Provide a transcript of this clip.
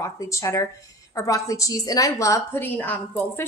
Broccoli cheddar or broccoli cheese. And I love putting goldfish.